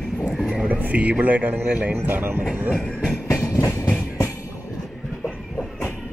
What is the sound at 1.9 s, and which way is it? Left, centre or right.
Speech, right.